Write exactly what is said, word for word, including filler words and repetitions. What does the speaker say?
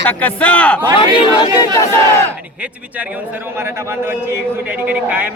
आता कसं? आणि हेच विचार घेऊन सर्व मराठा बांधवांची एकजूट या ठिकाणी कायम.